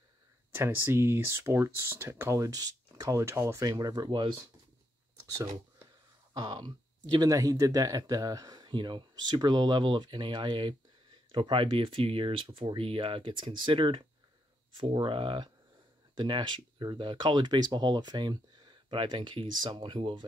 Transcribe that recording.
Tennessee Sports College Hall of Fame, whatever it was. So, given that he did that at the, you know, super low level of NAIA, it'll probably be a few years before he gets considered for the National or the College Baseball Hall of Fame. But I think he's someone who will